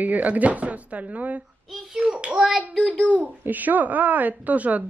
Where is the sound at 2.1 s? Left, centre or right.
Right.